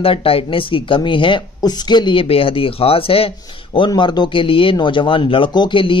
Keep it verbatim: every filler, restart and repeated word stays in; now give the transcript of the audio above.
अंदर टाइटनेस की कमी है उसके लिए बेहद ही ख़ास है। उन मर्दों के लिए, नौजवान लड़कों के लिए।